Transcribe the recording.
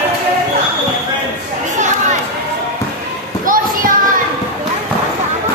Go, Shion!